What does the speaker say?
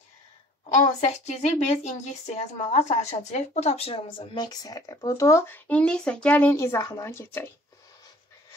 18-i biz ingiliscə yazmağa çalışacağıq. Bu tapşırığımızın məqsədi budur. İndi isə gəlin izahına keçək.